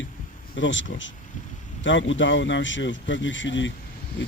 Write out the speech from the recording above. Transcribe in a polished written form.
Rozkosz. Tam udało nam się w pewnej chwili.